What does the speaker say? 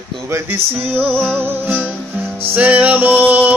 Tu bendición sea amor.